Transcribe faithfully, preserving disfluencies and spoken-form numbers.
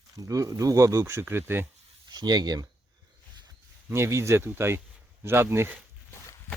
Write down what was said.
Długo był przykryty śniegiem. Nie widzę tutaj żadnych.